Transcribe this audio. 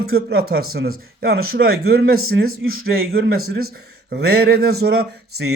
Köprü atarsınız. Yani şurayı görmezsiniz. 3R'yi görmezsiniz. RR'den sonra.